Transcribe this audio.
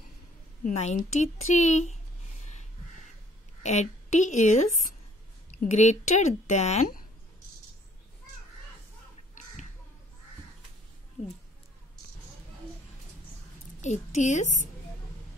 93. 80 is greater than 80 is.